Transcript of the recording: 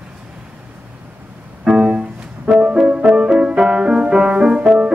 (no speech)